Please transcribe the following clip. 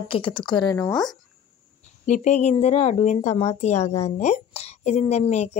එකතු කරනවා. ලිපේ ගින්දර අඩුවෙන් තමා තියාගන්නේ. ඉතින් දැන් මේක.